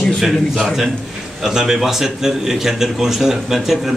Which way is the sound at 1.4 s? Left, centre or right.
Centre.